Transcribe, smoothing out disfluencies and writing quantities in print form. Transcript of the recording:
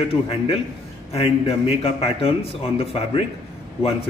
To handle and make our patterns on the fabric once.